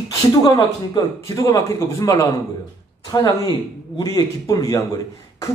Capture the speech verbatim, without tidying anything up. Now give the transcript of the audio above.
기도가 막히니까 기도가 막히니까 무슨 말 나오는 거예요? 찬양이 우리의 기쁨을 위한 거래. 그.